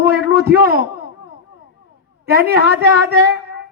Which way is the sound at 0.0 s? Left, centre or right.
Right.